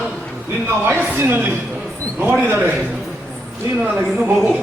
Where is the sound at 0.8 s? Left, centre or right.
Right.